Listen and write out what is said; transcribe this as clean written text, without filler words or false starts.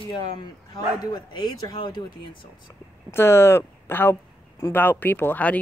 How I deal with AIDS or how I deal with the insults? The how about people? How do